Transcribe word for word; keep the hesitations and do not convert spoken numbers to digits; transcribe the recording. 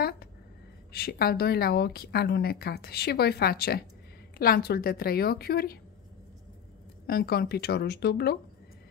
Și al doilea ochi alunecat. Și voi face lanțul de trei ochiuri, încă un picioruș dublu.